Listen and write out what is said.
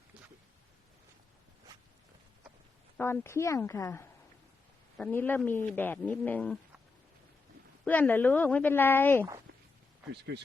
ตอนเที่ยงค่ะ ตอนนี้เริ่มมีแดดนิดนึง เปื้อนเหรอลูก ไม่เป็นไร Chris, Chris.